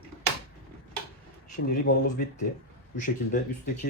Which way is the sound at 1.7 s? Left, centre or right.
Left.